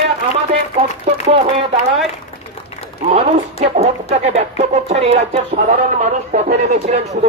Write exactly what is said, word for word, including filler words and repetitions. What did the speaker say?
আমাদের কর্তব্য হয়ে দাঁড়ায়, মানুষ যে ক্ষোভটাকে ব্যক্ত করছেন, এই রাজ্যের সাধারণ মানুষ পথে নেমেছিলেন শুধু।